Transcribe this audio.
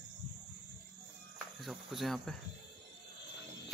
सब कुछ है यहाँ पे।